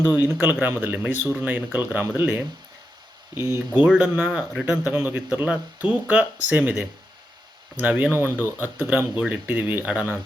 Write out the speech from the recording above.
ಇನ್ಕಲ್ ಗ್ರಾಮದಲ್ಲಿ, ಮೈಸೂರಿನ ಇನ್ಕಲ್ ಗ್ರಾಮದಲ್ಲಿ ಈ ಗೋಲ್ಡನ್ನು ರಿಟರ್ನ್ ತಗೊಂಡೋಗಿರ್ತಾರಲ್ಲ, ತೂಕ ಸೇಮ್ ಇದೆ. ನಾವೇನೋ ಒಂದು 10 ಗ್ರಾಮ್ ಗೋಲ್ಡ್ ಇಟ್ಟಿದ್ದೀವಿ ಅಡನ.